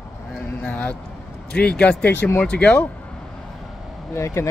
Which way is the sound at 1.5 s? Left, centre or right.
Centre.